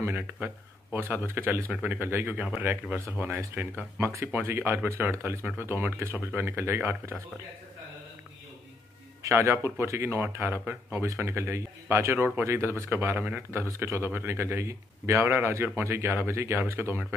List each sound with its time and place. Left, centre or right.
0.0 s speech: right
4.1 s speech: right
4.4 s speech: right
9.2 s speech: right